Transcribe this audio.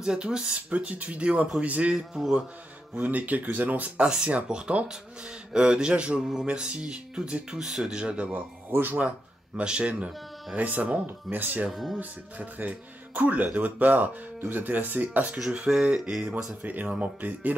Et à tous, petite vidéo improvisée pour vous donner quelques annonces assez importantes. Déjà, je vous remercie toutes et tous déjà d'avoir rejoint ma chaîne récemment. Donc merci à vous, c'est très très cool de votre part de vous intéresser à ce que je fais et moi ça me fait énormément